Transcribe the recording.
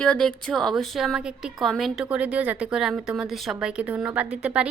দেখছো অবশ্যই আমাকে একটি কমেন্টও করে দিও, যাতে করে আমি তোমাদের সবাইকে ধন্যবাদ দিতে পারি।